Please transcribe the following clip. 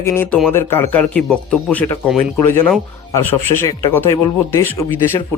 নিয়ে তোমাদের কার কার কি বক্তব্য সেটা কমেন্ট করে জানাও। আর সবশেষে একটা কথাই বলবো, দেশ ও বিদেশের।